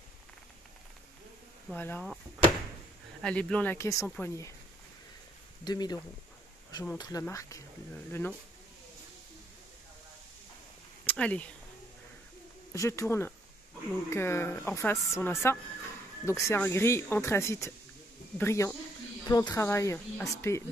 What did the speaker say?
Voilà. Elle est blanc laqué sans poignée. 2000 euros. Je vous montre la marque, le nom. Allez, je tourne. Donc en face, on a ça. Donc c'est un gris anthracite brillant. Plan de travail, aspect.